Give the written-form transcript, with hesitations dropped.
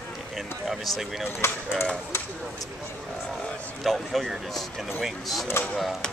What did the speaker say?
And obviously we know Dalton Hilliard is in the wings, so.